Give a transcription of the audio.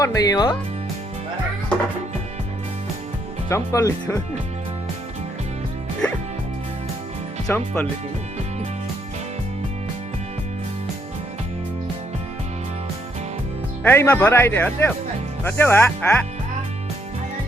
નહીં હો, ચંપલ લીધું, ચંપલ લીધું. એ એમાં ભરાઈ દે. હદેવ, હદેવ, હા હા.